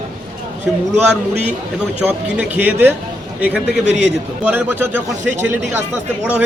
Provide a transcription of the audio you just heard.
সে মূলো আর মুড়ি এবং চপ কিনে খেয়ে দিয়ে এখান থেকে বেরিয়ে যেত। পরের বছর যখন সেই ছেলেটি আস্তে আস্তে বড় হয়ে